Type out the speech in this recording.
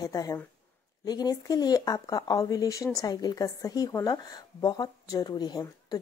रहता है। लेकिन इसके लिए आपका ओव्यूलेशन साइकिल का सही होना बहुत जरूरी है। तो।